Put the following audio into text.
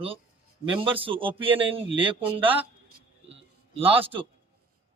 Members opinion లేకుండా last.